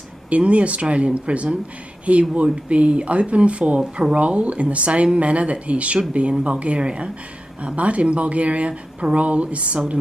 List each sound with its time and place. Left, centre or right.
0.3 s speech: right